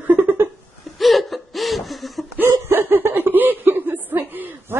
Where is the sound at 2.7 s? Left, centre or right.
Right.